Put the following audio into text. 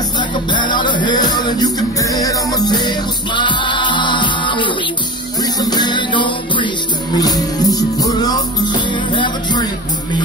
Like a bat out of hell, and you can bet I'ma take a smile. Preacher man, don't preach to me. You should pull up and have a drink with me.